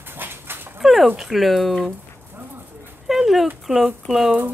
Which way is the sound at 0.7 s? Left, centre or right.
Centre.